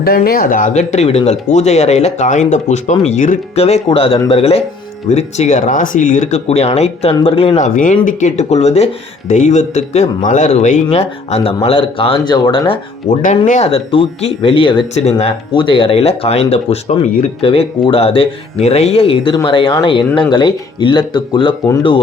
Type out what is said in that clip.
உடனே அதை அகற்றி விடுங்கள். பூஜை அறையில் காய்ந்த புஷ்பம் இருக்கவே கூடாது அன்பர்களே. விருச்சிக ராசியில் இருக்கக்கூடிய அனைத்து அன்பர்களையும் நான் வேண்டி கேட்டுக்கொள்வது, தெய்வத்துக்கு மலர் வைங்க. அந்த மலர் காஞ்ச உடனே உடனே அதை தூக்கி வெளியே வச்சிடுங்க. பூஜை அறையில் காய்ந்த புஷ்பம் இருக்கவே கூடாது. நிறைய எதிர்மறையான எண்ணங்களை இல்லத்துக்குள்ளே கொண்டு